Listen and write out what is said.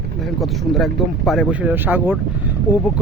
দেখেন কত সুন্দর, একদম পাড়ে বসে সাগর উপভোগ।